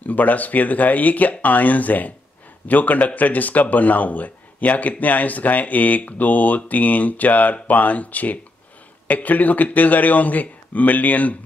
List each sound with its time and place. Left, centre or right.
0.0 s speech: left